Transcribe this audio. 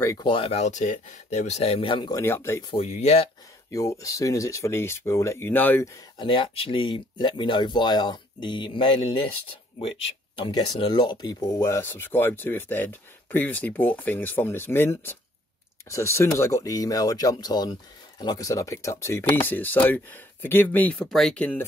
Very quiet about it. They were saying, we haven't got any update for you yet. As soon as it's released, we'll let you know. And they actually let me know via the mailing list, which I'm guessing a lot of people were subscribed to if they'd previously bought things from this mint. So as soon as I got the email, I jumped on, and like I said, I picked up two pieces. So forgive me for breaking the